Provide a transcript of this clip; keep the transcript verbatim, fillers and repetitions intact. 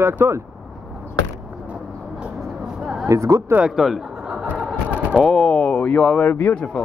Act all. It's good to act all. Oh, you are very beautiful.